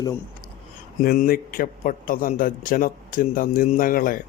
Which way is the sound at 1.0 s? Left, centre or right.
Left.